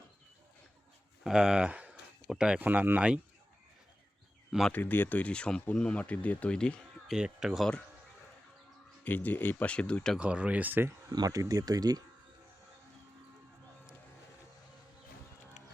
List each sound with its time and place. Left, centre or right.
1.2 s a sound: centre
2.6 s speech: right
4.7 s speech: left
7.1 s speech: centre
9.0 s speech: left
10.2 s speech: centre
11.1 s speech: right